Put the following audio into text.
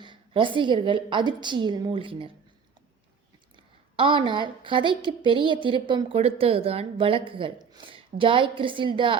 ரசிகர்கள் அதிர்ச்சியில் மூழ்கினர். ஆனால் கதைக்கு பெரிய திருப்பம் கொடுத்ததுதான் வழக்குகள். ஜாய் கிரிசில்டா